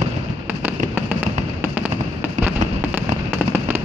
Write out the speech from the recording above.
(no speech)